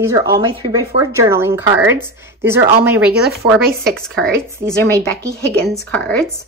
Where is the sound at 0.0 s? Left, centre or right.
Centre.